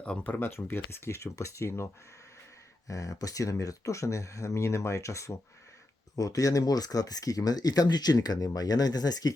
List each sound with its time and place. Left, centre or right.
0.0 s speech: centre
0.3 s speech: left
2.8 s speech: left
6.1 s speech: left